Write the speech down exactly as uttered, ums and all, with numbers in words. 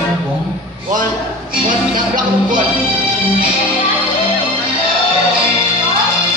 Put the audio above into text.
One, one, black one.